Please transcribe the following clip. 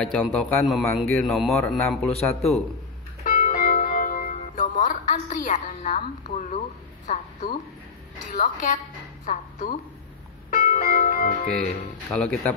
Contohkan memanggil nomor 61. Nomor antrian 61 di loket 1. Oke, kalau kita